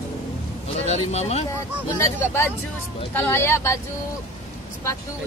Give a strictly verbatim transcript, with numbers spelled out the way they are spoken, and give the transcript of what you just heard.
Kalau dari mama? Bunda juga baju. Kalau Baju, ya. Ayah baju, sepatu.